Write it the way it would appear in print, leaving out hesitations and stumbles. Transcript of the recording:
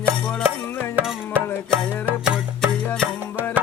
ാന്ന് ഞമ്മള് കയറ് പൊട്ടിയ നൊമ്പര.